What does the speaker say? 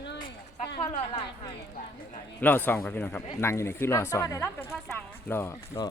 ปลาข้อรอหลาย รอซ้อมครับพี่น้องครับนั่งอยู่นี่คือรอซ้อม ได้รับเป็นข้อสั่ง รอ